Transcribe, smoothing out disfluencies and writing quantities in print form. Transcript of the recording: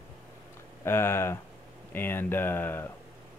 And